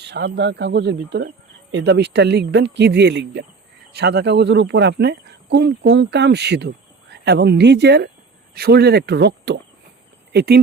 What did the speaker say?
সাদা কাগজের ভিতরে এই তাবিজটা লিখবেন। কি দিয়ে লিখবেন? সাদা কাগজের উপর আপনি কুমকুম কাম সিঁদুর এবং নিজের শরীরের একটু রক্ত, এই তিন।